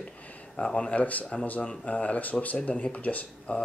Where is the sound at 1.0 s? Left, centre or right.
Left.